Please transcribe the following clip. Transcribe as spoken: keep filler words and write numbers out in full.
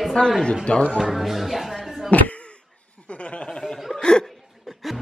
Probably needs a dartboard in here.